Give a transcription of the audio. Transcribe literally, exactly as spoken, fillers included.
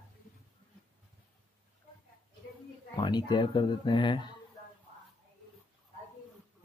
पानी तैयार कर देते हैं।